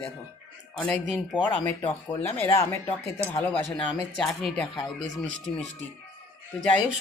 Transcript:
দেখো, অনেক দিন পর আমের টক করলাম। এরা আমের টক খেতে ভালোবাসে না, আমের চাটনিটা খায়, বেশ মিষ্টি মিষ্টি। তো যাই হোক।